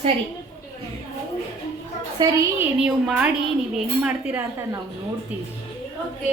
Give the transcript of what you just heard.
ಸರಿ ಸರಿ, ನೀವು ಮಾಡಿ, ನೀವು ಹೆಂಗೆ ಮಾಡ್ತೀರಾ ಅಂತ ನಾವು ನೋಡ್ತೀವಿ. ಓಕೆ.